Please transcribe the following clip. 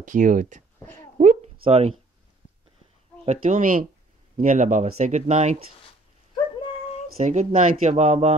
Cute. Whoop, sorry. Fatumi. يلا بابا، say good night. Good night. Say good night يا بابا.